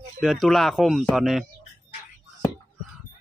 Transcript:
เดือนตุลาคมตอนนี้